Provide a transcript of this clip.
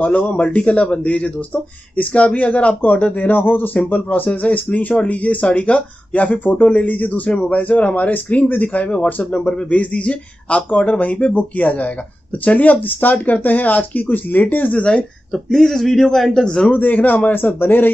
All over multi colour बंदेज है दोस्तों। इसका भी अगर आपको ऑर्डर देना हो तो सिंपल प्रोसेस है, स्क्रीनशॉट लीजिए साड़ी का या फिर फोटो ले लीजिए दूसरे मोबाइल से और हमारे स्क्रीन पे दिखाए हुए व्हाट्सएप नंबर पे भेज दीजिए, आपका ऑर्डर वहीं पे बुक किया जाएगा। तो चलिए अब स्टार्ट करते हैं आज की कुछ लेटेस्ट डिजाइन। तो प्लीज इस वीडियो का एंड तक जरूर देखना, हमारे साथ बने रहिए।